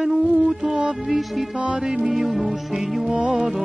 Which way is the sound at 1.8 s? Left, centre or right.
Centre.